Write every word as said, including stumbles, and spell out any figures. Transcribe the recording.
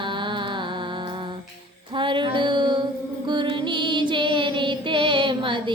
హరుడు గురుని చేరితే మది.